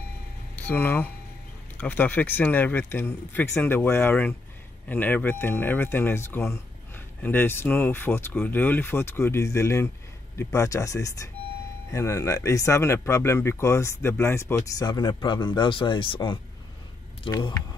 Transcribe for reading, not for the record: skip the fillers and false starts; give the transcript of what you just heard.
So now, after fixing everything, fixing the wiring and everything, everything is gone, and there is no fault code. The only fault code is the lane departure assist, and it's having a problem because the blind spot is having a problem. That's why it's on. So.